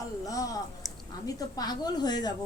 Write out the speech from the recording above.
আল্লাহ, আমি তো পাগল হয়ে যাব।